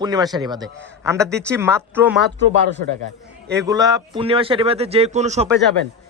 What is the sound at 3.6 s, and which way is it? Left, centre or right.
Speech, centre.